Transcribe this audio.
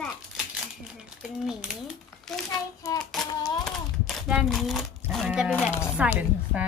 เป็นหมี ไม่ใช่แค่แอร์ด้านนี้มันจะเป็นแบบใส่ เป็นไส้